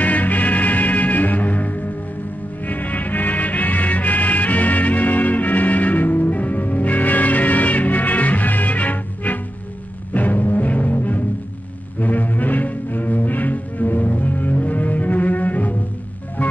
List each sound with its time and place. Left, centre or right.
0.0 s music: left